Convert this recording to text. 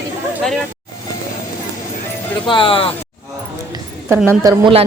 तर नंतर मुलांनी.